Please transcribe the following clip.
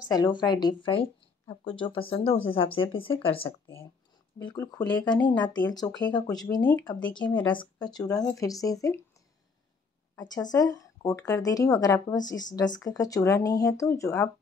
Shallow fry, deep fry, आपको जो पसंद हो उस हिसाब से आप इसे कर सकते हैं। बिल्कुल खुलेगा नहीं, ना तेल सोखेगा, कुछ भी नहीं। अब देखिए मैं रस्क का चूरा में फिर से इसे अच्छा सा कोट कर दे रही हूँ। अगर आपके पास इस रस्क का चूरा नहीं है तो जो आप